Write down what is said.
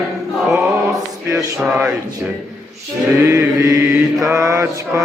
Pospieszajcie przywitać.